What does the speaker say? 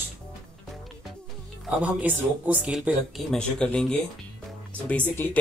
अब हम इस रोप को स्केल पे रख के मेजर कर लेंगे। So basically.